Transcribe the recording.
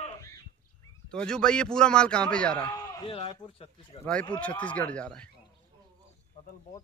तो अजूब भाई, ये पूरा माल कहाँ पे जा रहा है? ये रायपुर छत्तीसगढ़। रायपुर छत्तीसगढ़ जा रहा है। मतलब बहुत।